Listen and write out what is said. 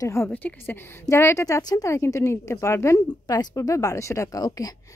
হবে, ঠিক আছে? যারা এটা চাচ্ছেন তারা কিন্তু নিতে পারবেন, প্রাইস পড়বে 1200 টাকা। ওকে।